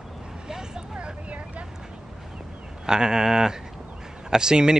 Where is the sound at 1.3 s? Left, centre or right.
Right.